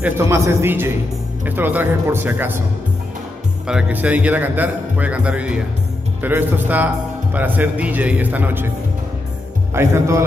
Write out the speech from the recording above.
Esto más es DJ. Esto lo traje por si acaso. Para que si alguien quiera cantar, puede cantar hoy día. Pero esto está para ser DJ esta noche. Ahí están todas.